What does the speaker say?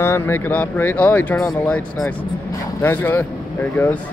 On, make it operate. Oh, he turned on the lights. Nice. Nice. There he goes.